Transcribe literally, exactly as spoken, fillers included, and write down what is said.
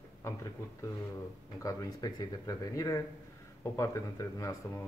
Am trecut în cadrul inspecției de prevenire. O parte dintre dumneavoastră mă